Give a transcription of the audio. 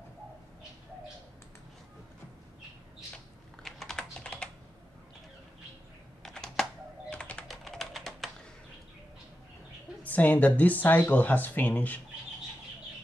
Saying that this cycle has finished.